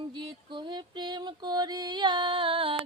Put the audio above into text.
জিত কহে প্রেম করিয়া।